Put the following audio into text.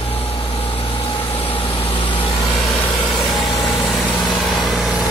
(no speech)